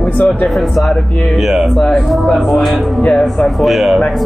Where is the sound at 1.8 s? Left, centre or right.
Centre.